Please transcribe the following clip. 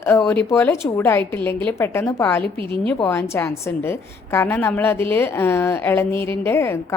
ഒരുപോലെ ചൂടായിട്ടില്ലെങ്കിൽ പെട്ടെന്ന് പാല് പിരിഞ്ഞു പോകാൻ ചാൻസ് ഉണ്ട്. കാരണം നമ്മളതിൽ ഇളനീരിന്റെ